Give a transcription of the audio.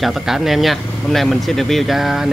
Chào tất cả anh em nha. Hôm nay mình sẽ review cho anh.